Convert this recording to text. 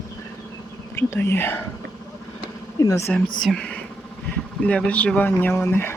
Продає іноземці. Для виживання вони.